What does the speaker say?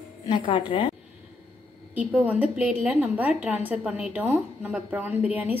நான் காட்டுறேன். இப்போ வந்து பிளேட்டில் நம்ம ட்ரான்ஸ்ஃபர் பண்ணிட்டோம். நம்ம ப்ரான் பிரியாணி.